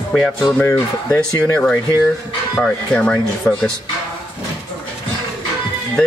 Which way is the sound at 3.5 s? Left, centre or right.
Left.